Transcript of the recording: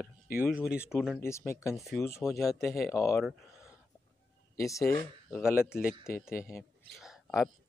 Usually student इसमें confuse हो जाते हैं और इसे गलत लिख देते हैं। अब।